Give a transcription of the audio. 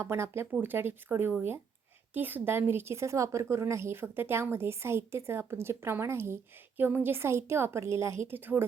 आपण आपल्या पुढच्या टिप्सकडे येऊया. तीसुद्धा मिरचीचाच वापर करून आहे, फक्त त्यामध्ये साहित्याचं आपण जे प्रमाण आहे किंवा म्हणजे साहित्य वापरलेलं आहे ते थोडं.